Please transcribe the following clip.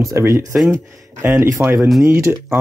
Everything. And if I ever need,